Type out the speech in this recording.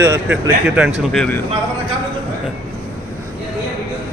यार, क्या टेंशन ले रहे हो?